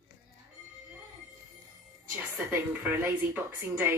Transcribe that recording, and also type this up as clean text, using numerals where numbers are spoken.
Just the thing for a lazy Boxing Day.